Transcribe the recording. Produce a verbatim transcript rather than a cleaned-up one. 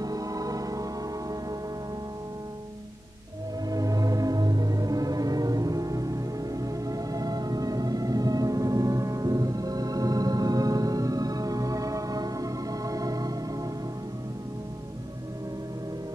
(no speech)